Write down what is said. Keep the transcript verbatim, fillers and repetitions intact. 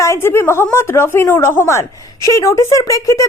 আইনজীবী মোহাম্মদ রফিনুর রহমান। সেই নোটিশের প্রেক্ষিতে।